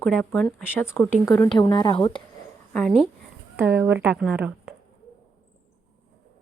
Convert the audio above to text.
उकड्या पण अशाच कोटिंग करून ठेवणार आहोत आणि तव्यावर टाकणार आहोत.